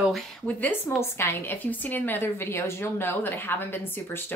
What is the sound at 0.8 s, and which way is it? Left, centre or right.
A woman's voice, left.